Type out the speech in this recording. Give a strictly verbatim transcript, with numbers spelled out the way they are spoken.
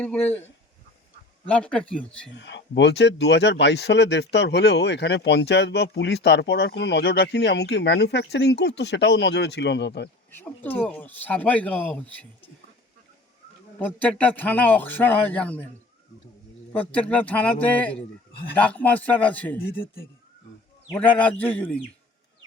করে লাভটা কি হচ্ছে? বলছে দু হাজার বাইশ সালে গ্রেফতার হলেও এখানে পঞ্চায়েত বা পুলিশ তারপর আর কোনো নজর রাখিনি, এমনকি ম্যানুফ্যাকচারিং করতো সেটাও নজরে ছিল না তাই। সব তো সাফাই গাওয়া হচ্ছে। প্রত্যেকটা থানা অকশন হয় জানবেন, প্রত্যেকটা থানাতে ডাক মাস্টার আছে গোটা রাজ্য জুড়ে।